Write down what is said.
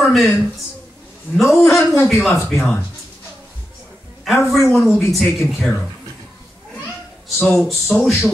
Government, no one will be left behind. Everyone will be taken care of. So social